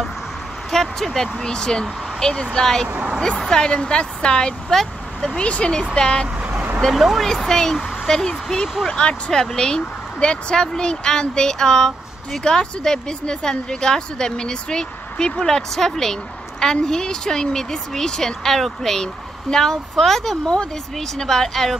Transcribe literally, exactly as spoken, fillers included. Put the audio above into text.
Capture that vision. It is like this side and that side, but the vision is that the Lord is saying that His people are traveling. They're traveling and they are, regards to their business and regards to their ministry, people are traveling. And He is showing me this vision, aeroplane. Now, furthermore, this vision about aeroplane.